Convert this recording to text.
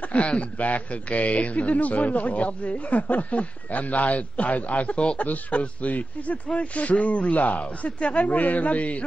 And back again Et puis de nouveau, elle le regardait. And I thought this was the Et j'ai trouvé que true love, c'était réellement really.